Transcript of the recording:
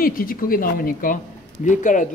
뒤집하게 나오니까 밀가루.